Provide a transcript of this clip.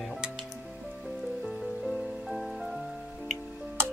よ。